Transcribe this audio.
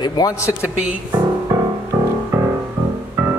It wants it to be.